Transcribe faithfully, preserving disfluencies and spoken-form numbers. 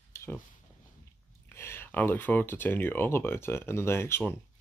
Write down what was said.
So, I look forward to telling you all about it in the next one.